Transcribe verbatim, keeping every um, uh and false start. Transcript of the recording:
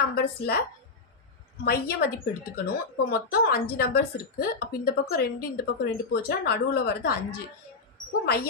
நம்பர்ஸில் மைய மதிப்பு எடுத்துக்கணும். இப்போ மொத்தம் அஞ்சு நம்பர்ஸ் இருக்குது. அப்போ இந்த பக்கம் ரெண்டு, இந்த பக்கம் ரெண்டு போச்சுன்னா நடுவில் வர்றது அஞ்சு. இப்போ மைய.